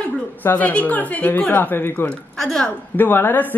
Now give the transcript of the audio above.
സാധാരണ ഫെവിക്കോൾ. അത് ആവും. ഇത് വളരെ.